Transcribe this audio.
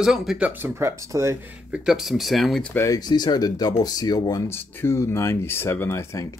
Was out and picked up some preps today. Picked up some sandwich bags. These are the double seal ones, $2.97 I think.